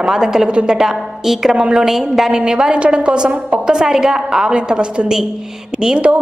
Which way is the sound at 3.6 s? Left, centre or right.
Centre.